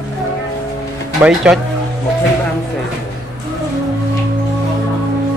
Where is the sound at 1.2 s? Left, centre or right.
Centre.